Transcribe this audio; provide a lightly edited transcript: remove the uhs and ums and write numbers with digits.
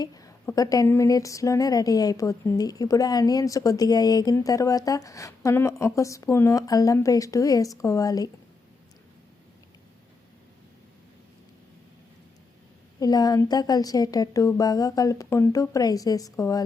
ఒక 10 మినిట్స్లోనే రెడీ అయిపోతుంది. ఇప్పుడు ఆనియన్స్ కొద్దిగా వేగిన తర్వాత మనం ఒక స్పూను అల్లం పేస్టు వేసుకోవాలి. ఇలా అంతా కలిసేటట్టు బాగా కలుపుకుంటూ ఫ్రై చేసుకోవాలి.